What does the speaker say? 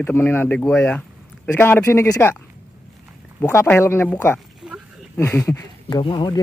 Temenin adek gua ya. Rizka ngadep sini, Rizka. Buka apa helmnya, buka. Gak mau dia.